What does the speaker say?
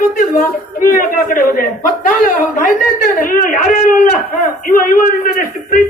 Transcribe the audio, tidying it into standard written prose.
ಗೊತ್ತಿಲ್ವಾ? ನೀ ಯಾಕೆ ಆ ಕಡೆ ಹೋದೆ? ಮತ್ತೆ ನಾನು ಕಾಯ್ತಾ ಇದ್ದೇನೆ. ನೀನು ಯಾರ್ಯಾರು ಅಲ್ಲ, ಇವ ನಿನ್ನ ಎಷ್ಟು ಪ್ರೀತಿ.